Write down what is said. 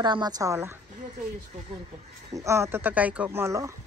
रामा छ होला। यो चाहिँ उयसको गोरुको। अँ, त्यो त गाईको मल हो।